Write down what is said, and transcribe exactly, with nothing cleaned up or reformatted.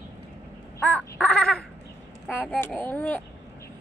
Oh, ah. Saya.